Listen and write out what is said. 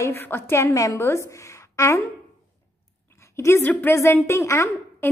Or 10 members, and it is representing an